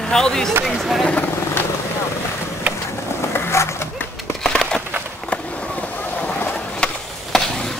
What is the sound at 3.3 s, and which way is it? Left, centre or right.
Skateboard, left.